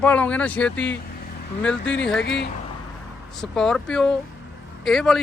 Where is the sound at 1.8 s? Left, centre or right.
Left.